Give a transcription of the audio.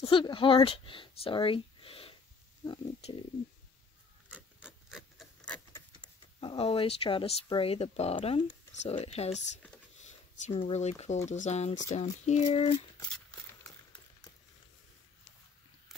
A little bit hard, sorry. 1, 2. I always try to spray the bottom so it has some really cool designs down here.